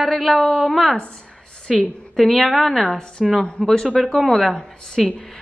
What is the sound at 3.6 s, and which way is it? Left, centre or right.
Speech, centre.